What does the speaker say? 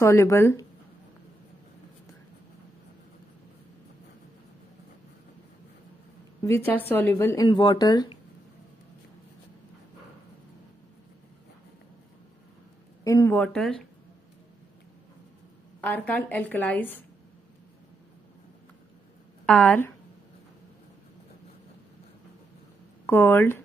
Soluble in water are called alkalis, are called.